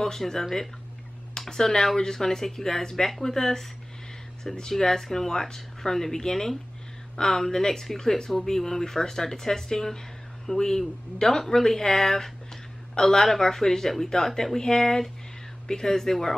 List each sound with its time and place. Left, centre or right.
0.2 s speech: centre
1.5 s speech: left
4.6 s speech: centre